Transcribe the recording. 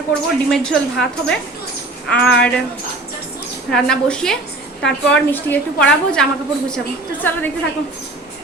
করবো, ডিমের ঝোল ভাত হবে, আর রান্না বসিয়ে তারপর মিষ্টিকে একটু পড়াবো, জামা কাপড় গুছাবো। তো চলো দেখতে থাকো।